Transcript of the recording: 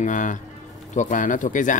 Thuộc là nó thuộc cái dạng.